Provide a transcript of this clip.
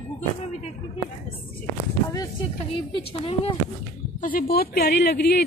Google में भी देखी थी, अभी इसके करीब भी चलेंगे। वैसे बहुत प्यारी लग रही है।